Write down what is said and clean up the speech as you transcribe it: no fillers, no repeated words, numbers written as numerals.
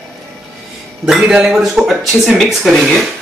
दही डालने के बाद इसको अच्छे से मिक्स करेंगे।